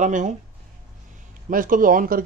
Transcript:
में हूँ। मैं इसको भी ऑन कर।